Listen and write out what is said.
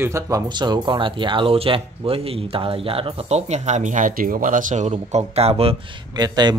Yêu thích và muốn sở hữu con này thì alo cho em. Với hiện tại là giá rất là tốt nha, 22 triệu các bác đã sở hữu được một con Carver BT.